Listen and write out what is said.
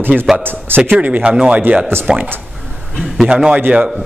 But security, we have no idea at this point. We have no idea.